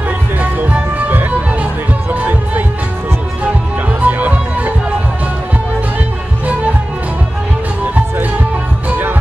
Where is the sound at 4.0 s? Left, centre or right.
Right.